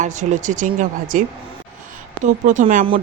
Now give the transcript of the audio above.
আর ছিল চিচিঙ্গা ভাজি। তো প্রথমে আম্মু।